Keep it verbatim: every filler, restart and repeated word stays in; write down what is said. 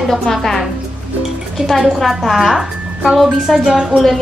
Sendok makan. Kita aduk rata. Kalau bisa jangan ulen.